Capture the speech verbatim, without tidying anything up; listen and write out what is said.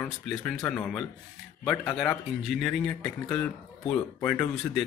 Placements are normal, but अगर आप engineering या technical point of view से देख।